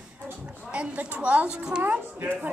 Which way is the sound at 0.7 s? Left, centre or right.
Right.